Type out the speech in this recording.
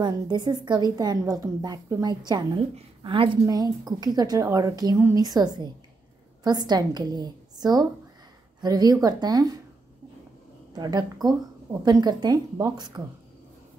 This is Kavita and welcome back to my channel. आज मैं cookie cutter order की हूँ मीशो से फर्स्ट टाइम के लिए। सो रिव्यू करते हैं प्रोडक्ट को, ओपन करते हैं बॉक्स को।